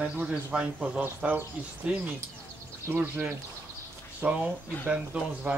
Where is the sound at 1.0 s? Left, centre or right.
Right.